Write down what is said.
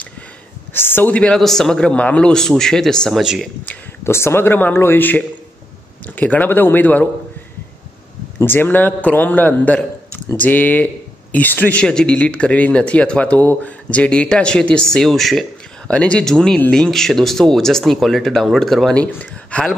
સૌથી પહેલાં તો સમગ્ર મામલો શું છે તે સમજીએ. તો સમગ્ર મામલો એ છે કે ઘણા બધા ઉમેદવારો જેમના ક્રોમના અંદર જે હિસ્ટ્રી છે હજી ડિલીટ કરેલી નથી અથવા તો જે ડેટા છે તે સેવ છે અને જે જૂની લિંક છે દોસ્તો, ઓજસની call letter download કરવાની હાલમાં.